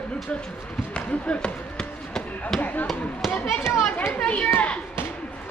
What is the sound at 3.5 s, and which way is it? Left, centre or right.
Speech, centre.